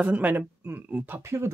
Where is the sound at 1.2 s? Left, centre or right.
Right.